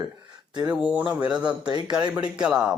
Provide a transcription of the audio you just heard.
திருவோண விரதத்தை கடைபிடிக்கலாம்.